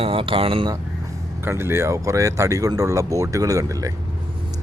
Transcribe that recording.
ആ കാണുന്ന കണ്ടില്ലേ, ആ കുറേ തടി കൊണ്ടുള്ള ബോട്ടുകൾ കണ്ടില്ലേ?